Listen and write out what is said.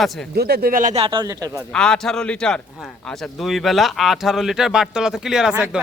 আছে। দুধে দুই বেলাতে 18 লিটার পাবে। 18 লিটার। হ্যাঁ। আচ্ছা, দুই বেলা 18 লিটার, বাটতলা তো ক্লিয়ার আছে একদম।